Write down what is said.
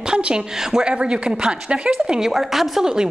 Punching wherever you can punch. Now here's the thing, you are absolutely